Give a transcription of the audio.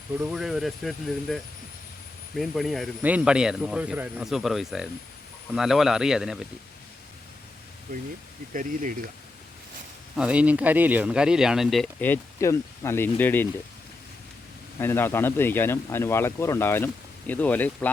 തൊടുപുഴ ഒരു എസ്റ്റേറ്റിൽ ഇതിന്റെ മെയിൻ പണിയായിരുന്നു. മെയിൻ പണിയായിരുന്നു. ഓക്കെ. സൂപ്പർവൈസറായിരുന്നു. സൂപ്പർവൈസറായിരുന്നു. അപ്പം നല്ലപോലെ അറിയാം അതിനെപ്പറ്റി. അപ്പോൾ ഇനി ഈ കരിയില ഇടുക. അതെ, ഇനി കരിയിലയാണ്. കരിയിലയാണ് എന്റെ ഏറ്റവും നല്ല ഇൻഗ്രീഡിയൻറ്റ്. അതിന് തണുപ്പ് നിൽക്കാനും അതിന് വളക്കൂറുണ്ടാകാനും ഇതുപോലെ.